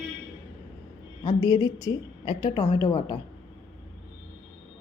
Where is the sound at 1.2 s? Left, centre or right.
Centre.